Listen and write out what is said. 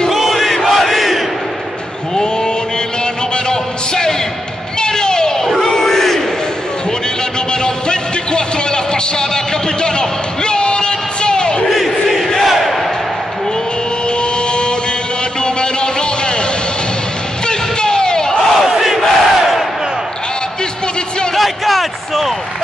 Koulibaly! Con il numero 6 Mario Rui! Con il numero 24 della fascia da capitano Lorenzo Insigne! Con il numero 9 Victor Osimhen! A disposizione. Dai cazzo!